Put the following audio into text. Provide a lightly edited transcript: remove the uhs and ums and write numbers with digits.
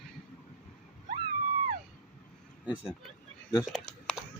Neyse. Dur.